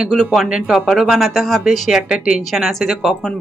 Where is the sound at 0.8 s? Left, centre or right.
Centre.